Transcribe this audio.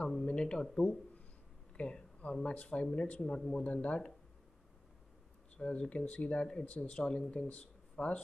A minute or two, okay, or max 5 minutes, not more than that. So as you can see that it's installing things fast.